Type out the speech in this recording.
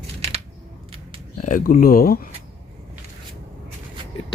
এগুলো।